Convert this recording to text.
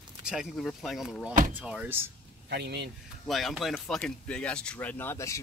Technically, we're playing on the wrong guitars. How do you mean? Like, I'm playing a fucking big-ass dreadnought that should